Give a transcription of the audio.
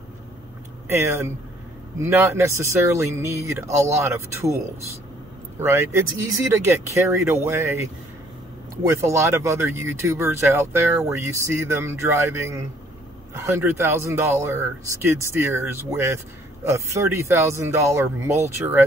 and not necessarily need a lot of tools, right? It's easy to get carried away with a lot of other YouTubers out there where you see them driving $100,000 skid steers with a $30,000 mulcher.